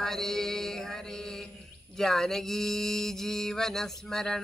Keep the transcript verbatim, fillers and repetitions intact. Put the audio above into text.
ഹരേ ഹരേ. Janaki ജീവനസ്മരണ.